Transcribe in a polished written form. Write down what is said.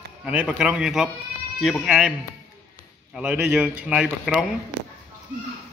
អានេះបក្រុងយើងធ្លាប់ជាបង្អែមឥឡូវនេះយើងច្នៃបក្រុង។